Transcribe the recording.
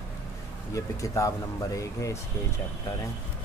ये पे किताब नंबर 1 है, इसके चैप्टर हैं।